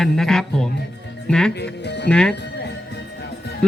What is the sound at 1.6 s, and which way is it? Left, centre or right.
Speech, left.